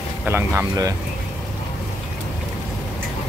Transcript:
กำลังทำเลย